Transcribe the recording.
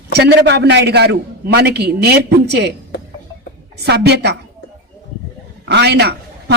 చంద్రబాబు నాయుడు గారు మనకి నేర్పించే సభ్యత, ఆయన.